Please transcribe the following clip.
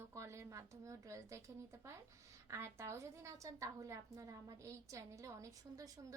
কলের মাধ্যমেও ড্রেস দেখে নিতে পারেন। আর তাও যদি না চান তাহলে আপনারা আমার এই চ্যানেলে অনেক সুন্দর সুন্দর।